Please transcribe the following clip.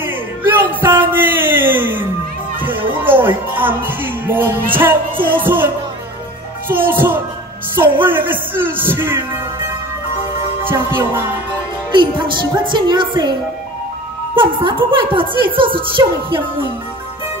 两三年，偷来暗去，无错，做出伤害人的事情。正对啊，你毋通想法这尔济，我毋知讲我的大姐会做出这种的行为。